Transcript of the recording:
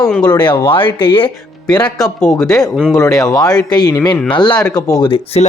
உங்களுடைய வாழ்க்கையே பிறக்க போகுது. உங்களுடைய வாழ்க்கை இனிமே நல்லா இருக்க போகுது. சில